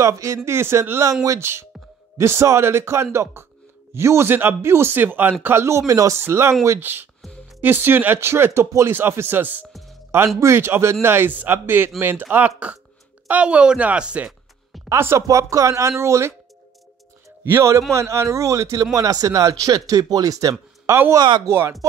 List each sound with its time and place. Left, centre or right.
0.0 s speech: right; by 14.3 s centre
14.9 s speech: right
17.4 s speech: right